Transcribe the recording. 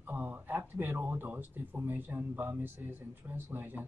Activate all those deformation, Von Mises, and translation.